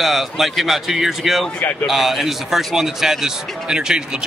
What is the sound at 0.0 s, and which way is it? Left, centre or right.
Speech, centre.